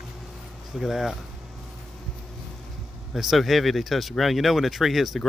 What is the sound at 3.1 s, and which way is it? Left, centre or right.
Speech, centre.